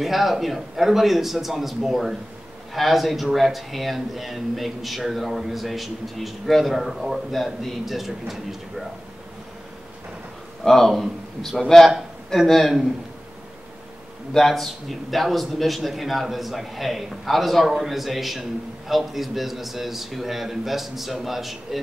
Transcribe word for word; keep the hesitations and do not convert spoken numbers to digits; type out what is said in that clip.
We have, you know, everybody that sits on this board has a direct hand in making sure that our organization continues to grow, that our, or that the district continues to grow. Um, expect that, and then that's, you know, that was the mission that came out of it, is like, hey, how does our organization help these businesses who have invested so much in